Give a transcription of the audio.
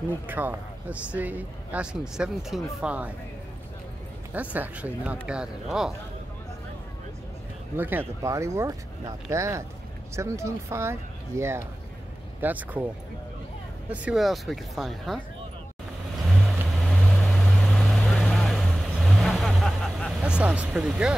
Neat car. Let's see. Asking 17.5. That's actually not bad at all. I'm looking at the bodywork, not bad. 17.5? Yeah, that's cool. Let's see what else we can find, huh? That sounds pretty good.